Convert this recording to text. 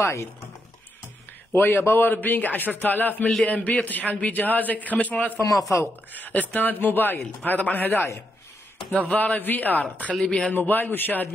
ويا power bank 10,000 ملي امبير تشحن بيه جهازك 5 مرات فما فوق. stand موبايل، هاي طبعا هدايا. نظارة VR تخلي بيها الموبايل وتشاهد.